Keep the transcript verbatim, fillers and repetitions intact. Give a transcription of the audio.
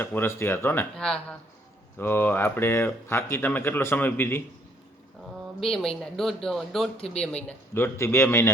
વર્ષથી હતો ને? હા હા. તો આપણે ફાકી તમે કેટલો સમય પીધી? અ, બે મહિના, દોઢ દોઢથી બે મહિના. દોઢથી બે મહિના.